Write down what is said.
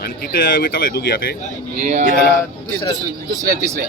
आणि किती वेताला आहे दोघी आता हे? हे, दुसऱ्या तिसऱ्या.